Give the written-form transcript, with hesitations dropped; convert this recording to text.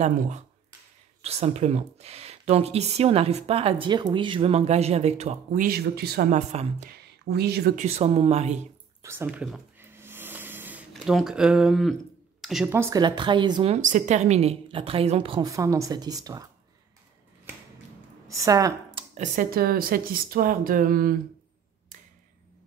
L'amour, tout simplement. Donc ici, on n'arrive pas à dire oui, je veux m'engager avec toi. Oui, je veux que tu sois ma femme. Oui, je veux que tu sois mon mari, tout simplement. Donc, je pense que la trahison, c'est terminé. La trahison prend fin dans cette histoire. Ça, cette histoire de...